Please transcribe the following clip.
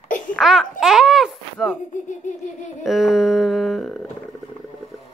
Un F.